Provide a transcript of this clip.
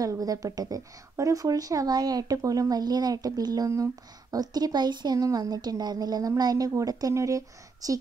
അത്ഭുതപ്പെട്ടത്. ഒരു ഫുൾ ഷവായ ആയിട്ട് പോലും വലിയതായിട്ട് ബില്ലൊന്നും ഒത്തിരി പൈസയൊന്നും വന്നിട്ടുണ്ടായിരുന്നില്ല. നമ്മൾ അതിന്റെ കൂടെ തന്നെ ഒരു